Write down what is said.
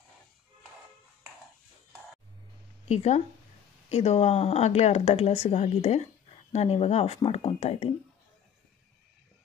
ಈಗ ಇದು ಆಗಲೇ ಅರ್ಧ ಗ್ಲಾಸಿಗೆ ಆಗಿದೆ. ನಾನಿವಾಗ ಆಫ್ ಮಾಡ್ಕೊತಾ ಇದ್ದೀನಿ.